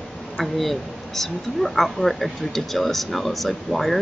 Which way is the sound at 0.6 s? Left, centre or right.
Centre.